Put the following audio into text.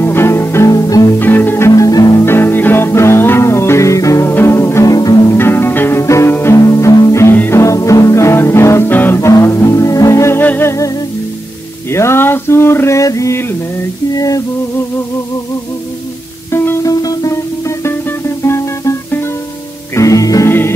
Hijo pródigo vino a buscar y a salvarme, y a su redil me llevó.